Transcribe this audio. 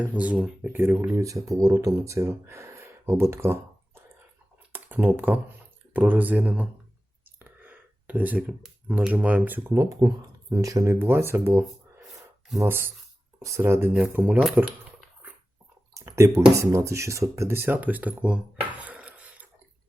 Зум, який регулюється поворотом цього ободка. Кнопка прорезинена. Тобто, як нажимаємо цю кнопку, нічого не відбувається, бо у нас всередині акумулятор типу 18650, ось такого.